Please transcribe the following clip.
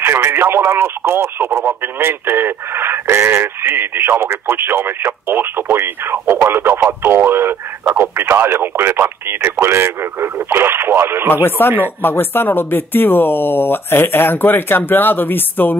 Se vediamo l'anno scorso probabilmente sì, diciamo che poi ci siamo messi a posto, poi o quando abbiamo fatto la Coppa Italia con quelle partite, quella squadra. Ma quest'anno l'obiettivo è ancora il campionato, visto